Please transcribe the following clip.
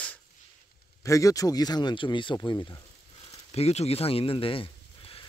100여 촉 이상은 좀 있어 보입니다. 100여 촉 이상이 있는데.